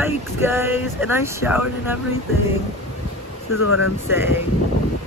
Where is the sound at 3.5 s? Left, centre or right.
Left.